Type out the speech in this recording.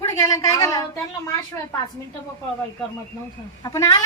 कुठे गेला आणि काय गेला? अहो, त्यांना माशिवाय 5 मिनिटं बकळबाई करमत नव्हतं. आपण आला.